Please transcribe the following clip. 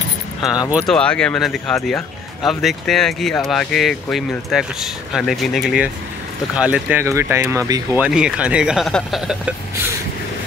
हाँ वो तो आ गया, मैंने दिखा दिया। अब देखते हैं कि अब आके कोई मिलता है कुछ खाने पीने के लिए तो खा लेते हैं, क्योंकि टाइम अभी हुआ नहीं है खाने का।